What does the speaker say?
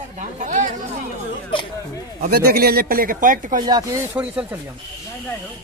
अबे देख लिया पहले के पैक्ट कर जाके छोड़ी चल चलिए हम।